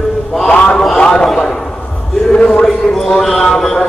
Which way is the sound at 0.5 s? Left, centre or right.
Left.